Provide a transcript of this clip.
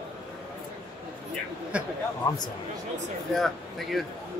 Yeah. Oh, I'm sorry. Yeah, thank you.